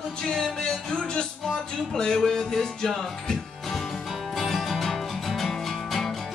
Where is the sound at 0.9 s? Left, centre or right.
Centre.